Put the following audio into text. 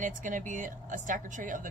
It's going to be a stacker tray of the